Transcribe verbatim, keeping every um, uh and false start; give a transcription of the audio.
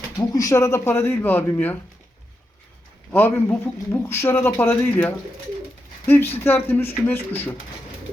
Bu kuşlara da para değil be abim ya. Abim bu, bu kuşlara da para değil ya. Hepsi tertemiz kümes kuşu.